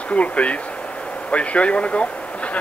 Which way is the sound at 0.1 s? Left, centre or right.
Left.